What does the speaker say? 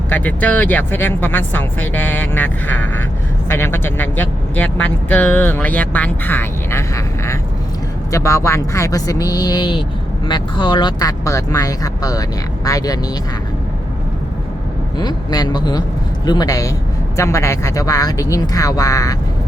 ก็จะเจอแยกไฟแดงประมาณ2ไฟแดงนะคะ ไฟแดงก็จะนั้นแยกบ้านเกิงและแยกบ้านไผ่นะคะ จะบอกบ้านไผ่เพอซิมีแมคโครโลตัสเปิดใหม่ค่ะ เปิดเนี่ยปลายเดือนนี้ค่ะ แมนบ่เหรอหรือเมื่อใดจำบ่ได้ค่ะแต่ว่าได้ยินข่าวว่า